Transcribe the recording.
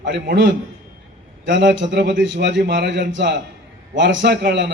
आणि म्हणून ज्यांना छत्रपती शिवाजी महाराजांचा वारसा कळला नाही.